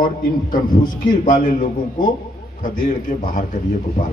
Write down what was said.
और इन कनफुसकी वाले लोगों को खदेड़ के बाहर करिए गोपाल।